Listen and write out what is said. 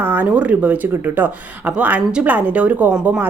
400 രൂപ വെച്ച് കിട്ടും കേട്ടോ. അപ്പോൾ 5 പ്ലാന്റിന്റെ ഒരു കോംബോ.